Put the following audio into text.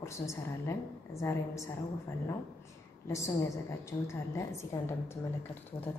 ቁርስ እንሰራለን። ዛሬ የምሰራው ወፈል ነው። ለሱም ያዘጋጀሁት አለ። እዚህ ጋር እንደምትመለከቱት ወተት።